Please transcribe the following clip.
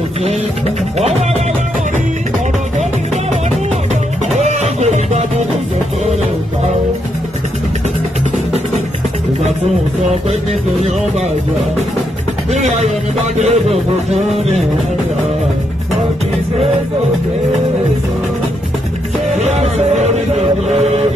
Kò ní bá bùkún sọ tó lè pa ó. Ìgbà tí mo sọ pé kí tòyìn ó bàjẹ́. Bí ayọ̀ mi bá dé gbogbo fún ní ìwọ̀n. Ṣé bá sọ orí gbogbo?